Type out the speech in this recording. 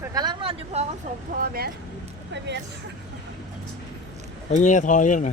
ข่อยกำลังนอนอยู่พอก็สมพอแม่ ค่อยเวียน เขาแง่ทอเยอะนะ